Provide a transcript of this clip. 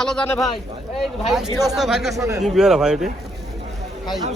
ভালো জানে ভাই। এই ভাই কি অবস্থা ভাইটা শোনেন। কি বিয়ারা ভাই এটি?